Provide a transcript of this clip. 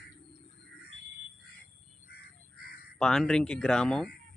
పాండ్రంకి గ్రామం.